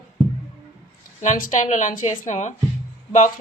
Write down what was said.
Lunch టైంలో lunch చేసినావా? Box.